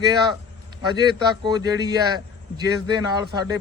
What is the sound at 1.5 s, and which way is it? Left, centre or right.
Speech, centre.